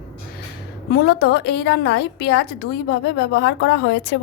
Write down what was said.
মূলত এই রান্নায় পেঁয়াজ দুইভাবে ব্যবহার করা হয়েছে।